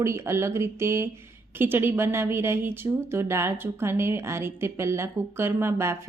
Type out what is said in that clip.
થોડી અલગ રીતે ખીચડી બનાવી રહી છું. તો દાળ ચોખાને આ રીતે પહેલાં કુકરમાં બાફી.